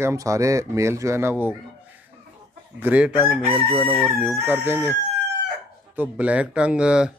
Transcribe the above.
हम सारे मेल जो है ना वो ग्रे टंग मेल जो है ना वो रिमूव कर देंगे, तो ब्लैक टंग।